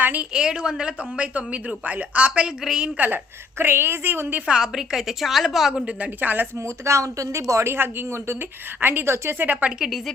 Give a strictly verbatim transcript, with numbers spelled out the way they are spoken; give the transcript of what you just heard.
కానీ ఏడు వందల తొంభై తొమ్మిది రూపాయలు. Apple green colour, crazy ఉంది. ఫ్యాబ్రిక్ అయితే చాలా బాగుంటుందండి, చాలా స్మూత్గా ఉంటుంది, బాడీ హగ్గింగ్ ఉంటుంది. అండ్ ఇది వచ్చేసేటప్పటికి డిజిటల్.